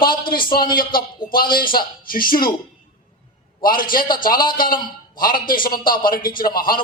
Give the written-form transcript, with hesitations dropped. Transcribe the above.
పాత్రి స్వామి యొక్క ఉపాదేశ శిష్యులు, వారి చేత చాలా కాలం భారతదేశమంతా పర్యటించిన.